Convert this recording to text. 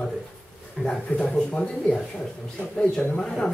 Dar cât a fost pandemia și asta, s-a pe aici, numai.